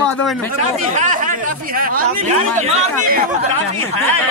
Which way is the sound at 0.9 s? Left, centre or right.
Right.